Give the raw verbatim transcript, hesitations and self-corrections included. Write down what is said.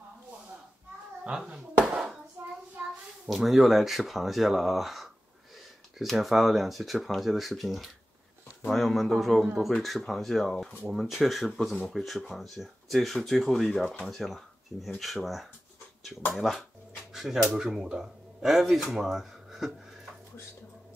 啊！我们又来吃螃蟹了啊！之前发了两期吃螃蟹的视频，网友们都说我们不会吃螃蟹啊，我们确实不怎么会吃螃蟹。这是最后的一点螃蟹了，今天吃完就没了，剩下都是母的。哎，为什么？不知道。